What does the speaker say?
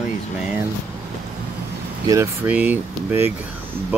Man. Get a free big.